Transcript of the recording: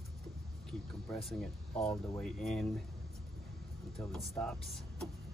Keep compressing it all the way in until it stops.